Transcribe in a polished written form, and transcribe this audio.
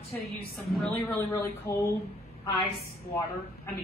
To use some really, really, really cold ice water.